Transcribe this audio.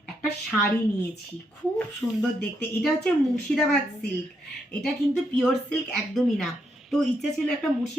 একটা শাড়ি নিয়েছি, খুব সুন্দর দেখতে। এটা হচ্ছে মুর্শিদাবাদ সিল্ক, এটা কিন্তু পিওর সিল্ক একদমই না। তো ইচ্ছা ছিল একটা।